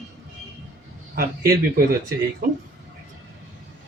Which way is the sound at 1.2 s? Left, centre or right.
Right.